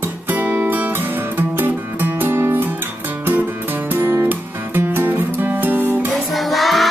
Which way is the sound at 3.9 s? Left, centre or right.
Right.